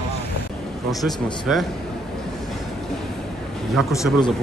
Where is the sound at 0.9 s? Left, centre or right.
Centre.